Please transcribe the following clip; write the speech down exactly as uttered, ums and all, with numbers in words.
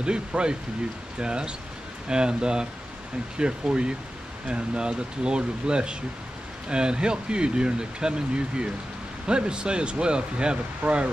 I do pray for you guys and, uh, and care for you, and uh, that the Lord will bless you and help you during the coming new year. Let me say as well, if you have a prayer